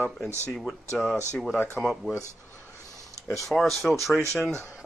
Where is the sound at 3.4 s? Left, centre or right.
Centre.